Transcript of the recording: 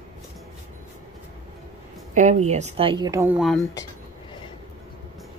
Areas that you don't want.